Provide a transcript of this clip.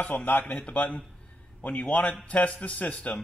So I'm not going to hit the button. When you want to test the system,